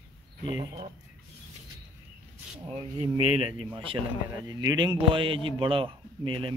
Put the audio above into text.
ये और ये मेल है जी माशाल्लाह मेरा जी, लीडिंग बॉय है जी, बड़ा मेल है।